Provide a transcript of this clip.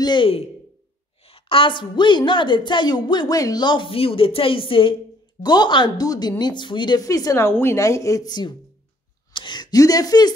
Play. As we now dey tell you, we wey love you dey tell you say go and do the needful. You dey feel say na we na him hate you. You dey feel.